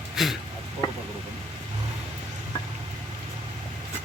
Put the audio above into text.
100 રૂપિયા કરો તમે.